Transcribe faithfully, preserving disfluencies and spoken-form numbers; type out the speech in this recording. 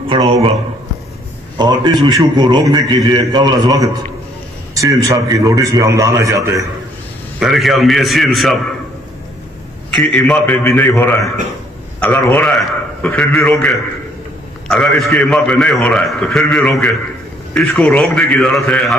खड़ा होगा और इस इशू को रोकने के लिए कबल अज़ वक्त सी एम साहब की नोटिस में हम लाना चाहते हैं। मेरे ख्याल में सी एम साहब की इमा पे भी नहीं हो रहा है, अगर हो रहा है तो फिर भी रोके, अगर इसकी इमा पे नहीं हो रहा है तो फिर भी रोके। इसको रोकने की जरूरत है।